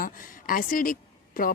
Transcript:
Acidic.